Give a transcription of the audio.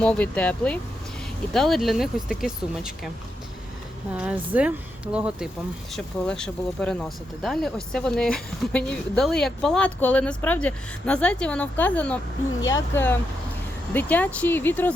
Зимовий теплий. І дали для них ось такі сумочки з логотипом, щоб легше було переносити. Далі ось це вони мені дали як палатку, але насправді на сайті воно вказано як дитячий.